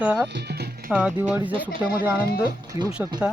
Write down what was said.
दिवाळीच्या सुट्ट्यामध्ये आनंद घेऊ शकता.